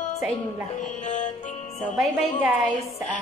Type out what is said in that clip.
Sa inyong lahat. So, bye-bye guys.